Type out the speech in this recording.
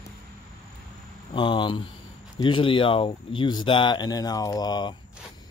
Usually I'll use that, and then I'll